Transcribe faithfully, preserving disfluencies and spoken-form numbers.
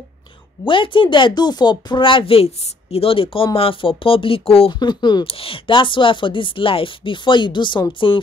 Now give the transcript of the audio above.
Wetin dem do for private, e don dey come out for public o. That's why for this life, before you do something.